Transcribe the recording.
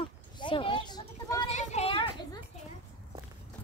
So Look at the bottom. Is this hair? Is this hair?